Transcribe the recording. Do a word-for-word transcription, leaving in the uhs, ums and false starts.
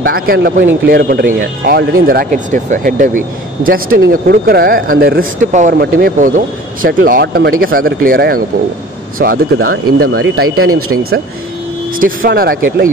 Back handle போய் நீங்கள் clear பண்ணுறீங்க, ஆல்ரெடி இந்த racket stiff, head heavy. Just நீங்கள் கொடுக்குற அந்த ரிஸ்ட் பவர் மட்டுமே போதும், ஷட்டில் ஆட்டோமேட்டிக்காக ஃபெதர் கிளியராகி அங்கே போகும். ஸோ அதுக்கு தான் இந்த மாதிரி டைட்டானியம் ஸ்ட்ரிங்ஸை ஸ்டிஃபான ராக்கெட்டில்.